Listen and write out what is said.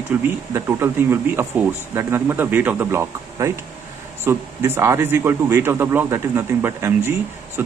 It will be, the total thing will be a force, that is nothing but the weight of the block, right? So this R is equal to weight of the block, that is nothing but mg. So